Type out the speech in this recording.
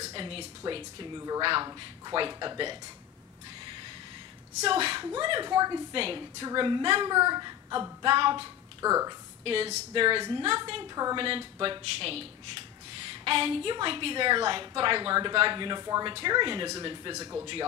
And these plates can move around quite a bit. So one important thing to remember about Earth is there is nothing permanent but change. And you might be there like, but I learned about uniformitarianism in physical geology.